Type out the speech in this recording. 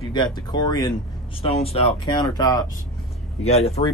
You've got the Corian stone style countertops. You got a 3